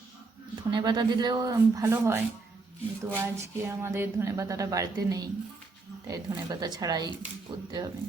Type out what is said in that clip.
ধনে পাতা দিলেও ভালো হয়, কিন্তু আজকে আমাদের ধনে পাতাটা বাড়িতে নেই, তাই ধনে পাতা ছাড়াই করতে হবে।